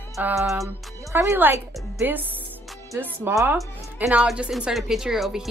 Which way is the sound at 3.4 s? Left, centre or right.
Right.